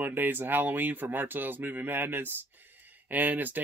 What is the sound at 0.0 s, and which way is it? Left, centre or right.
Speech, right.